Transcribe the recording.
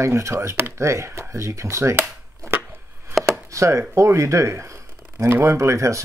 Magnetised bit there, as you can see. So all you do, and you won't believe how